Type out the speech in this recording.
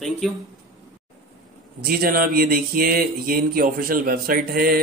Thank you. जी जनाब, ये देखिए, ये इनकी ऑफिशियल वेबसाइट है।